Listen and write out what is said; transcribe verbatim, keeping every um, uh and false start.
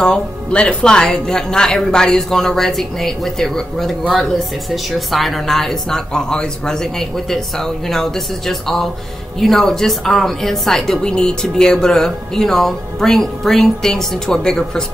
Let it fly. Not everybody is going to resonate with it, regardless if it's your sign or not. It's not going to always resonate with it. So, you know, this is just all, you know, just um insight that we need to be able to, you know, bring bring things into a bigger perspective.